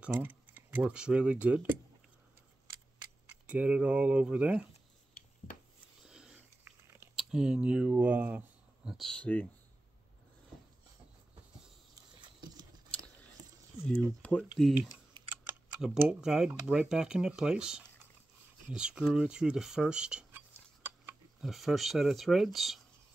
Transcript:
Works really good. Get it all over there. And you, let's see. You put the bolt guide right back into place. You screw it through the first set of threads.